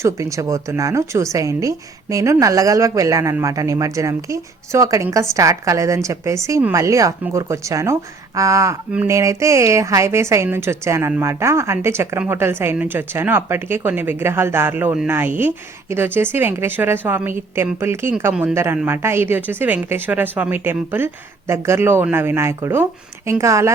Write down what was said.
చూపించబోతున్నాను, చూసేయండి. నేను నల్లగల్వకు వెళ్ళాను అనమాట నిమజ్జనంకి. సో అక్కడ ఇంకా స్టార్ట్ కాలేదని చెప్పేసి మళ్ళీ ఆత్మకూరుకు వచ్చాను. నేనైతే హైవే సైడ్ నుంచి వచ్చాను అనమాట, అంటే చక్రం హోటల్ సైడ్ నుంచి వచ్చాను. అప్పటికే కొన్ని విగ్రహాలు దారిలో ఉన్నాయి. ఇది వచ్చేసి వెంకటేశ్వర స్వామి టెంపుల్కి ఇంకా ముందర అనమాట. ఇది వచ్చేసి వెంకటేశ్వర స్వామి టెంపుల్ దగ్గరలో ఉన్న వినాయకుడు. ఇంకా అలా.